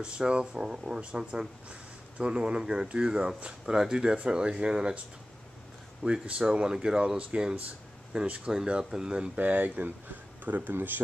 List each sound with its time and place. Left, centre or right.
0.0 s speech: centre
6.2 s speech: right
9.4 s speech: right